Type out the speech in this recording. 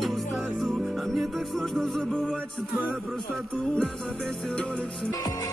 Пустоту. А мне так сложно забывать всю твою простоту. На запястье Ролексы.